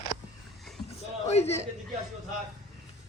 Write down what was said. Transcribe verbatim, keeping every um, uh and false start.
ওই যে।